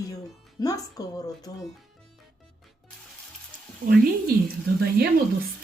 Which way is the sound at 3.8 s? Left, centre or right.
Right.